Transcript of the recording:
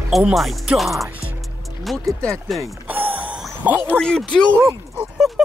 Oh my gosh. Look at that thing. What were you doing?